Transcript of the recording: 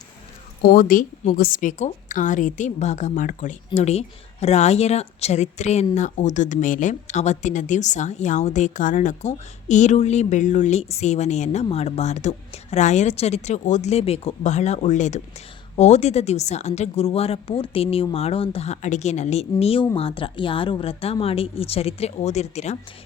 ಓದಿ ಮುಗಿಸ್ಬೇಕು. ಆ ರೀತಿ ಭಾಗ ಮಾಡ್ಕೊಳ್ಳಿ. ನೋಡಿ, ರಾಯರ ಚರಿತ್ರೆಯನ್ನು ಓದಿದ ಮೇಲೆ ಅವತ್ತಿನ ದಿವಸ ಯಾವುದೇ ಕಾರಣಕ್ಕೂ ಈರುಳ್ಳಿ ಬೆಳ್ಳುಳ್ಳಿ ಸೇವನೆಯನ್ನು ಮಾಡಬಾರ್ದು. ರಾಯರ ಚರಿತ್ರೆ ಓದಲೇಬೇಕು, ಬಹಳ ಒಳ್ಳೆಯದು. ಓದಿದ ದಿವಸ ಅಂದರೆ ಗುರುವಾರ ಪೂರ್ತಿ ನೀವು ಮಾಡುವಂತಹ ಅಡುಗೆನಲ್ಲಿ ನೀವು ಮಾತ್ರ, ಯಾರು ವ್ರತ ಮಾಡಿ ಈ ಚರಿತ್ರೆ ಓದಿರ್ತೀರ.